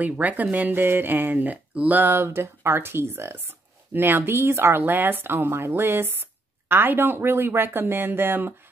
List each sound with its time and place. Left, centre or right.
0.2 s speech: right
4.8 s speech: right